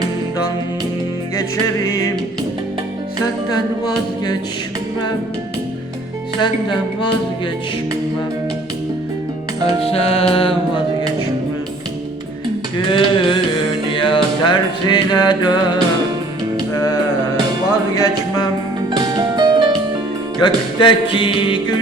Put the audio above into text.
Geçerim, senden vazgeçmem, senden vazgeçmem, ölsem vazgeçmem. Dünya tersine dönse vazgeçmem. Gökteki.